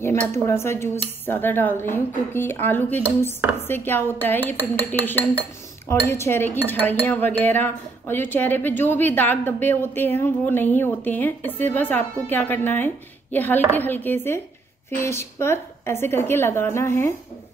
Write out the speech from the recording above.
ये मैं थोड़ा सा जूस ज़्यादा डाल रही हूँ क्योंकि आलू के जूस से क्या होता है, ये पिगमेंटेशन और ये चेहरे की झाइयाँ वगैरह और जो चेहरे पे जो भी दाग धब्बे होते हैं वो नहीं होते हैं। इससे बस आपको क्या करना है, ये हल्के हल्के से फेस पर ऐसे करके लगाना है।